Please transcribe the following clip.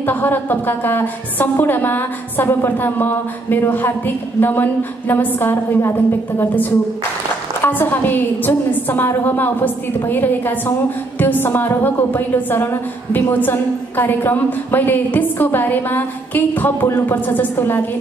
तह र तब्काका सम्पूर्णमा सर्वप्रथम म मेरो हार्दिक नमन, नमस्कार, अभिवादन व्यक्त गर्दछु। आज हामी जुन समारोहमा उपस्थित भइरहेका छौँ त्यो समारोहको पहिलो चरण विमोचन कार्यक्रम, मैले त्यसको बारेमा केही थप बोल्नुपर्छ जस्तो लागे।